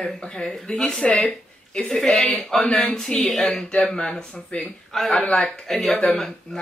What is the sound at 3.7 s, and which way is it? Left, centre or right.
Speech, left.